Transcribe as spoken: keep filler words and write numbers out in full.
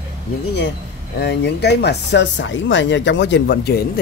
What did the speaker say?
Những cái nha, những cái mà sơ sẩy mà trong quá trình vận chuyển.